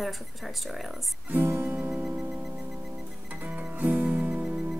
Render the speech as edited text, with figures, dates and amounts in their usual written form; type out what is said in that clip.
Guitar Tutorials.